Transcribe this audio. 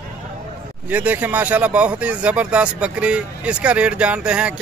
ये देखें माशाल्लाह बहुत ही ज़बरदस्त बकरी, इसका रेट जानते हैं।